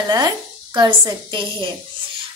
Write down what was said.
Colour कर सकते हैं।